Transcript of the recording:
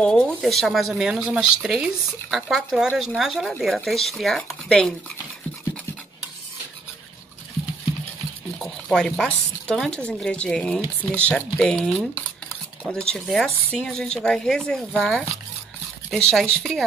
Ou deixar mais ou menos umas 3 a 4 horas na geladeira, até esfriar bem. Incorpore bastante os ingredientes, mexa bem. Quando tiver assim, a gente vai reservar, deixar esfriar.